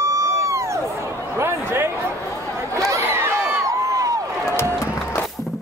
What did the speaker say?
Run, Jake!